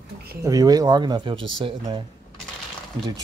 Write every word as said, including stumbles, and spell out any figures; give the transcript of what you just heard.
If you wait long enough, he'll just sit in there and do.